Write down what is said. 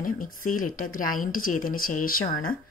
മിക്സിയിലിട്ട് ഗ്രൈൻഡ് ചെയ്തതിന് ശേഷമാണ്.